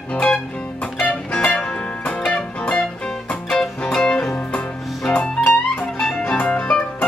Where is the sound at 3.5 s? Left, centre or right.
Centre.